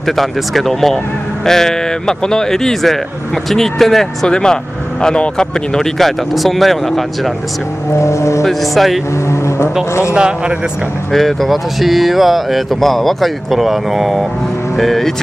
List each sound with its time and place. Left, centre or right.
0.0 s speech: centre
7.9 s speech: left
8.5 s speech: centre
11.1 s speech: centre